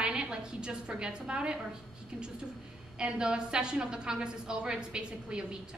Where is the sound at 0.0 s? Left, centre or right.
Centre.